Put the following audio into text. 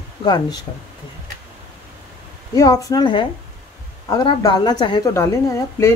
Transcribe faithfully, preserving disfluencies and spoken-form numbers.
Garnish कर देते हैं। ये ऑप्शनल है, अगर आप डालना चाहें तो डालें ना, या प्लेन।